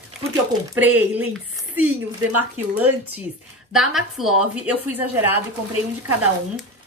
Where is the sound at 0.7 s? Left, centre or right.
Centre.